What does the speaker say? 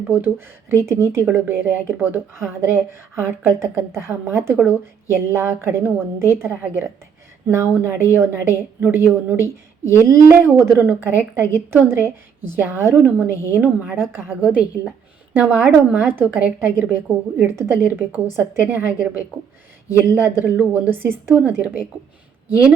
ಆಗಿರ್ಬೋದು, ರೀತಿ ನೀತಿಗಳು ಬೇರೆ ಆಗಿರ್ಬೋದು, ಆದರೆ ಆಡ್ಕೊಳ್ತಕ್ಕಂತಹ ಮಾತುಗಳು ಎಲ್ಲ ಕಡೆಯೂ ಒಂದೇ ಥರ ಆಗಿರುತ್ತೆ. ನಾವು ನಡೆಯೋ ನಡೆ, ನುಡಿಯೋ ನುಡಿ ಎಲ್ಲೇ ಹೋದ್ರೂ ಕರೆಕ್ಟಾಗಿತ್ತು ಅಂದರೆ ಯಾರೂ ನಮ್ಮನ್ನು ಏನೂ ಮಾಡೋಕ್ಕಾಗೋದೇ ಇಲ್ಲ. ನಾವು ಆಡೋ ಮಾತು ಕರೆಕ್ಟಾಗಿರಬೇಕು, ಹಿಡಿತದಲ್ಲಿರಬೇಕು, ಸತ್ಯನೇ ಆಗಿರಬೇಕು, ಎಲ್ಲದರಲ್ಲೂ ಒಂದು ಶಿಸ್ತು ಅನ್ನೋದಿರಬೇಕು. ಏನು.